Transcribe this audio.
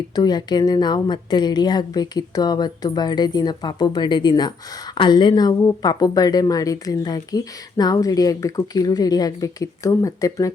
ಯಾಕೆಂದರೆ ನಾವು ಮತ್ತೆ ರೆಡಿ ಆಗಬೇಕಿತ್ತು ಅವತ್ತು ಬರ್ಡೇ ದಿನ, ಪಾಪು ಬರ್ಡೇ ದಿನ. ಅಲ್ಲೇ ನಾವು ಪಾಪು ಬರ್ಡೇ ಮಾಡಿದ್ರಿಂದಾಗಿ ನಾವು ರೆಡಿ ಆಗಬೇಕು, ಕಿರು ರೆಡಿ ಆಗಬೇಕಿತ್ತು. ಮತ್ತು ಪುನಃ.